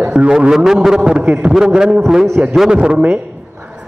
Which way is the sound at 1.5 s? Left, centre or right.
Centre.